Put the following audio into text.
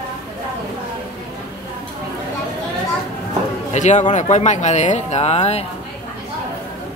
Thấy chưa? Con này quay mạnh mà thế. Đấy.